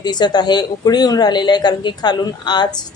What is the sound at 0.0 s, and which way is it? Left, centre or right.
Speech, centre.